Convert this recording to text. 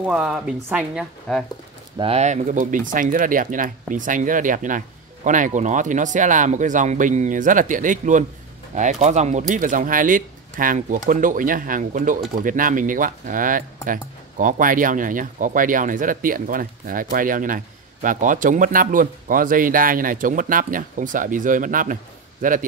Bình xanh nhá. Đây. Đấy, một cái bộ bình xanh rất là đẹp như này, bình xanh rất là đẹp như này. Con này của nó thì nó sẽ là một cái dòng bình rất là tiện ích luôn. Đấy, có dòng 1 lít và dòng 2 lít, hàng của quân đội nhá, hàng của quân đội của Việt Nam mình đấy các bạn. Đấy, đây, có quai đeo như này nhá, có quai đeo này rất là tiện các bạn này. Đấy, quai đeo như này và có chống mất nắp luôn, có dây đai như này chống mất nắp nhá, không sợ bị rơi mất nắp này, rất là tiện.